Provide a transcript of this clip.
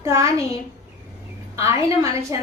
కానీ ఆయన మన